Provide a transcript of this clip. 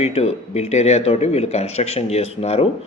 Feet built area తోటి వీళ్ళు construction చేస్తున్నారు.